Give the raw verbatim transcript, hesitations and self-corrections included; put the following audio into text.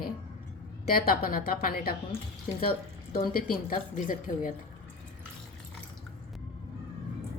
त्यात आपण आता पाणी टाकून चिंच दोन ते तीन तास भिजत ठेवूयात.